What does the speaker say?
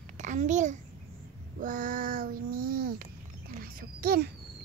Kita ambil. Wow, ini kita masukin.